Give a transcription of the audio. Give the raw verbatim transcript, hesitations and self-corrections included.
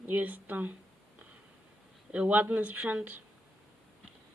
Jest to ładny sprzęt.